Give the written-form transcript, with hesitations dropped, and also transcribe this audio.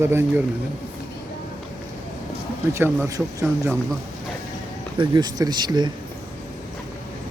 Ben görmedim. Mekanlar çok can canlı ve gösterişli.